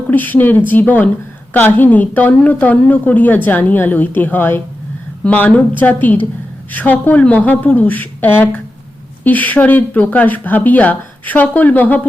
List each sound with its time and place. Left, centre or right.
0.1 s a woman's voice: left